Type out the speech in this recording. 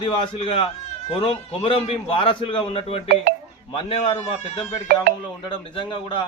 ఆదివాసులుగా కొమురం భీం వారసులుగా ఉన్నటువంటి మన్నేవారు మా పెద్దంపేట గ్రామంలో ఉండడం నిజంగా కూడా.